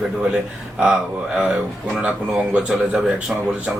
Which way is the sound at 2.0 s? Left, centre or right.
Centre.